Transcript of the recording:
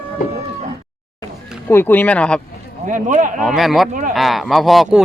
กู้นี้แม่นเหรอครับ แม่นหมด อ๋อแม่นหมด มาพอกู้